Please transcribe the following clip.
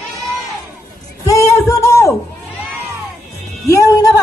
Say yes or no? Ye wina.